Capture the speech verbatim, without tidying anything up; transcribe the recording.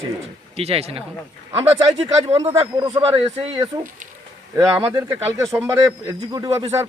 কি চাইছেন এখন? আমরা চাইছি কাজ বন্ধ থাক, পৌরসভার এসেই এসুক। এ, আমাদেরকে কালকে সোমবারে এক্সিকিউটিভ অফিসার।